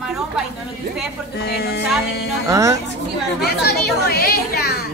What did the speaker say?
Maromba y no lo de ustedes porque ustedes no saben y no Ah. Eso dijo ella.